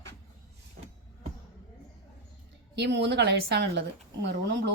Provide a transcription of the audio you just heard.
ഈ മൂന്ന് കളേഴ്സാണുള്ളത്. മെറൂണും ബ്ലൂ.